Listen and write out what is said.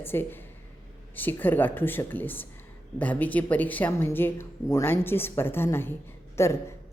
शिखर गाठू शकलीस. दहावीची परीक्षा म्हणजे गुणांची स्पर्धा नाही, तर.